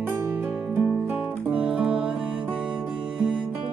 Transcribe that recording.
Pane di vita.